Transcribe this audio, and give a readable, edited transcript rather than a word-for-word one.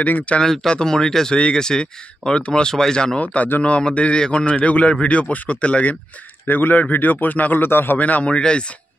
চ্যানেলটা তো মনিটাইজ হয়েই গেছে, তোমরা সবাই জানো। তার জন্য আমাদের এখন regular video post করতে লাগে। Regular video post না করলে তো আর হবে না মনিটাইজ।